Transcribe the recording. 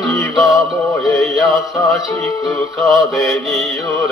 は燃え優しく風に揺れ。